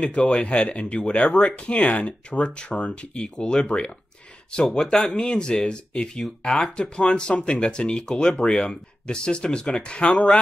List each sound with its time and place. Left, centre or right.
0.0 s speech: centre
4.9 s speech: centre